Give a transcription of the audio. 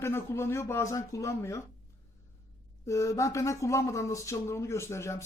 Pena kullanıyor, bazen kullanmıyor. Ben pena kullanmadan nasıl çalınır onu göstereceğim.